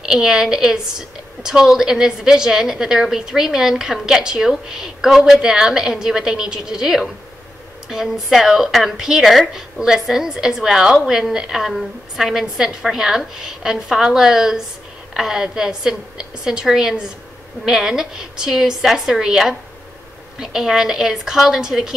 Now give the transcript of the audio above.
and is told in this vision that there will be three men come get you, go with them and do what they need you to do. And so Peter listens as well when Simon sent for him and follows the centurion's men to Caesarea and is called into the